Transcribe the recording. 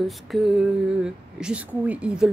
jusqu'où ils veulent.